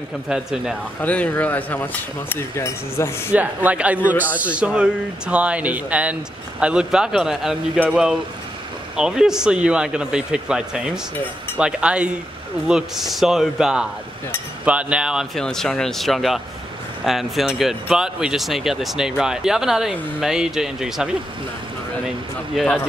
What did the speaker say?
Compared to now. I didn't even realize how much muscle you've gained since then. Yeah, like I look so tiny, and I look back on it and you go, well, obviously you aren't going to be picked by teams. Yeah. Like I looked so bad. Yeah. But now I'm feeling stronger and stronger and feeling good. But we just need to get this knee right. You haven't had any major injuries, have you? No, not really. I mean, you had